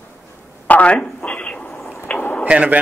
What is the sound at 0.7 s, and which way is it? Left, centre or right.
Speech, left.